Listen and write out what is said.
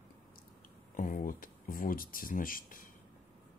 Вот, вводите, значит,